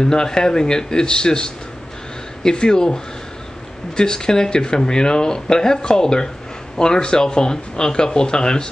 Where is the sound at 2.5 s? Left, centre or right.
Left.